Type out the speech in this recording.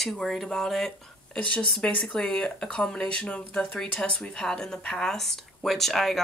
Too worried about it. It's just basically a combination of the three tests we've had in the past, which I got.